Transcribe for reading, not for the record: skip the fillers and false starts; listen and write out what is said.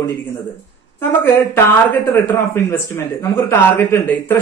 കൊണ്ടിരിക്കുന്നത്. നമുക്ക് target return of investment, നമുക്കൊരു ടാർഗറ്റ് ഉണ്ട്, ഇത്ര.